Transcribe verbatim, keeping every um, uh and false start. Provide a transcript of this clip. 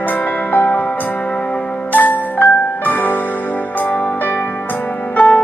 (no speech)